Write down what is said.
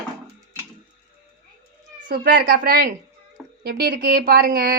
சூப்பராக இருக்கா ஃப்ரெண்ட்? எப்படி இருக்குது பாருங்கள்.